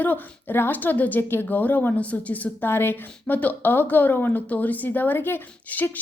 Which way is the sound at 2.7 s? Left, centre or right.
Left.